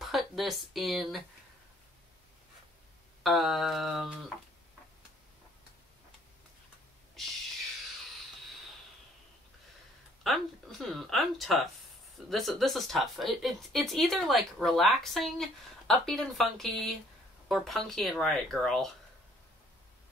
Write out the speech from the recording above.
Put this in I'm tough. This is tough. It's either like relaxing, upbeat and funky, or punky and riot girl.